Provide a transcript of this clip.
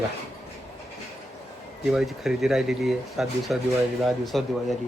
दिवाळीची खरेदी राहिलेली आहे. 7 दिवसात दिवाळी, 10 दिवसात दिवाळी आली.